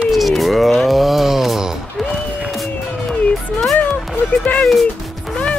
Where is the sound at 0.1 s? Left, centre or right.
Centre.